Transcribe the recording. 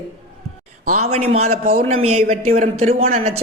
ஆவணி மாத பௌர்ணமியை வெட்டி வரும் திருவோண.